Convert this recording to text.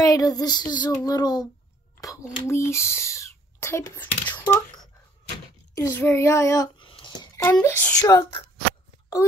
Alright, this is a little police type of truck. It is very high up. And this truck,